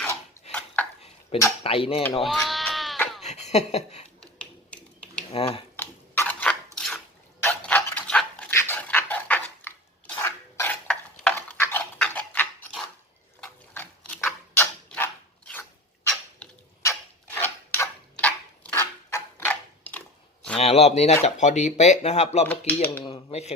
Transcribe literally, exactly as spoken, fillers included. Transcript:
เป็นไตแน่นอน อ่า อ่ารอบนี้น่าจะพอดีเป๊ะนะครับ รอบเมื่อกี้ยังไม่เค็ม